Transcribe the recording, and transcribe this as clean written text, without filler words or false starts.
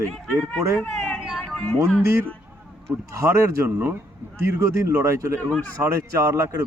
এরপরে মন্দির উদ্ধারের জন্য দীর্ঘদিন লড়াই চলে এবং 4.5 লাখের।